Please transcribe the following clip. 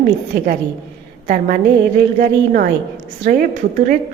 মিথ্যে গাড়ি, তার মানে রেলগাড়ি নয়, স্রেফ ভুতুড়ে।